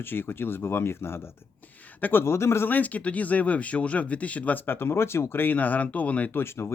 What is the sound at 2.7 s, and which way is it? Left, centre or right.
Speech, left.